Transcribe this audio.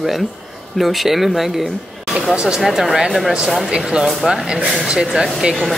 Ben. No shame in my game. Ik was dus net een random restaurant ingelopen en ik ging zitten, keek om me